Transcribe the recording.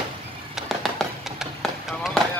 Rồi mọi người.